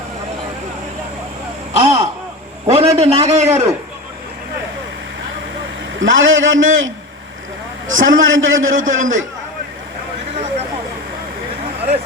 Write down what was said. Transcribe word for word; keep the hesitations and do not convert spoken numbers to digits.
ఆ, కోనేటి నాగయ్య గారు, నాగయ్య గారిని సన్మానించడం జరుగుతుంది.